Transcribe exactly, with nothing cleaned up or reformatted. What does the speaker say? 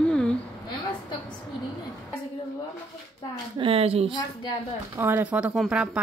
Hum. Não é, mas tá com os furinhos. Essa aqui eu vou amarrotada. É, gente. Rasgada, olha. Olha, falta comprar.